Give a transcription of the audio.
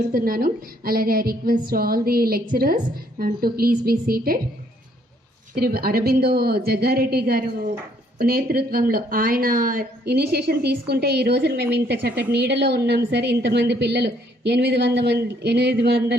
కోరుతున్నాను. అలాగే I request all the lecturers and to please be seated. Shri Aurobindo Jaggareddy గారు నేతృత్వంలో ఆయన ఇనిషియేషన్ తీసుకుంటే ఈ రోజు మేము ఇంత చక్కటి నీడలో ఉన్నాం సార్. ఇంతమంది పిల్లలు 800 మంది, 800.